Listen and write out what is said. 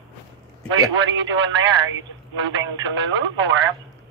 What are you doing there? Are you just moving to move, or?